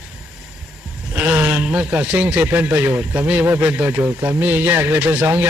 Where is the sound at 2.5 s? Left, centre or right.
Right.